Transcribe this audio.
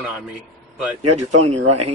On me, but You had your phone in your right hand.